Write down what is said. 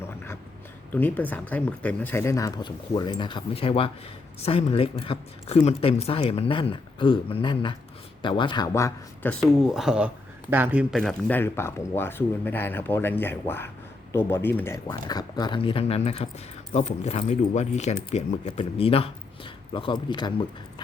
นอนครับ ตัวนี้เป็นสามไส้หมึกเต็มนะใช้ได้นานพอสมควรเลยนะครับ ไม่ใช่ว่าไส้มันเล็กนะครับ คือมันเต็มไส้มันแน่นอ่ะเออมันแน่นนะ แต่ว่าถามว่าจะสู้ด้ามที่มันเป็นแบบนี้ได้หรือเปล่าผมว่าสู้มันไม่ได้นะครับ เพราะดันใหญ่กว่าตัว body มันใหญ่กว่านะครับ ก็ทั้งนี้ทั้งนั้นนะครับ ก็ผมจะทำให้ดูว่าวิธีการเปลี่ยนหมึกจะเป็นแบบนี้เนาะ แล้วก็วิธีการหมึก